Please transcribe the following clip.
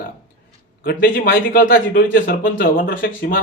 घटनेची माहिती कळताच इटोलीचे सरपंच वनरक्षक सीमा.